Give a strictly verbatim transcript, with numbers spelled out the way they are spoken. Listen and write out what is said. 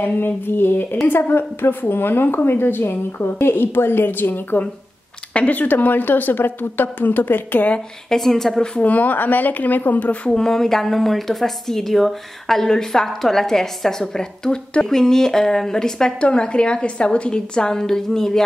M V E, senza profumo, non comedogenico e ipoallergenico. Mi è piaciuta molto soprattutto appunto perché è senza profumo. A me le creme con profumo mi danno molto fastidio all'olfatto, alla testa soprattutto, quindi ehm, rispetto a una crema che stavo utilizzando di Nivea.